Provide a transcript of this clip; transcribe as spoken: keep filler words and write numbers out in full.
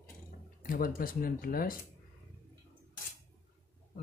delapan belas sembilan belas.